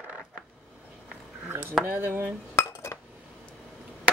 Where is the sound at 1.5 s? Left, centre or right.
Right.